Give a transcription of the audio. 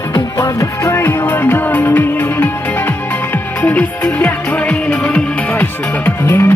Упаду в твои ладони, без тебя твоей любви. Дальше так. Я.